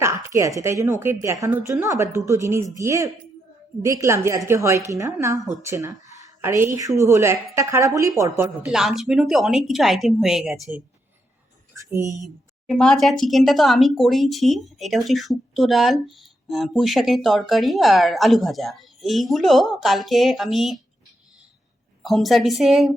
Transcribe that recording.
আটকে আছে, তাই জন্য ওকে দেখানোর জন্য আবার দুটো জিনিস দিয়ে দেখলাম যে আজকে হয় কি না, না হচ্ছে না। আর এই শুরু হলো, একটা খারাপ হলেই পরপর হতে। লাঞ্চ মেনুতে অনেক কিছু আইটেম হয়ে গেছে। এই মাছ আর চিকেনটা তো আমি করেইছি। এটা হচ্ছে শুক্তো ডাল, পুঁই শাকের তরকারি আর আলু ভাজা। এইগুলো কালকে আমি হোম সার্ভিসে।